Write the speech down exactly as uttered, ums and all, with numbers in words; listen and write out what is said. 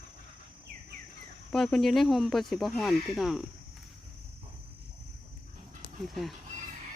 ปล่อยเพิ่นอยู่ในโฮมเพิ่นสิบ่ฮ้อนพี่น้อง นี่ค่ะ